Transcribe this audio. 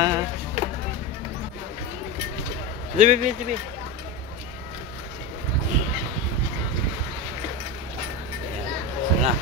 Sige, sige. Ayan. Na.